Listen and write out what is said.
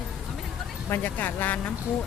บรรยากาศลานน้ำพุ